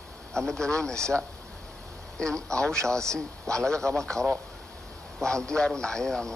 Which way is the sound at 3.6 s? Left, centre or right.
Centre.